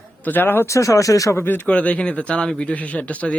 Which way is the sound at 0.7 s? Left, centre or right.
Left.